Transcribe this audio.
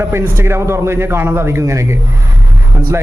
ഇപ്പൊ ഇൻസ്റ്റഗ്രാം തുറന്നു കഴിഞ്ഞാൽ കാണാൻ സാധിക്കും ഇങ്ങനെയൊക്കെ. മനസ്സിലായി?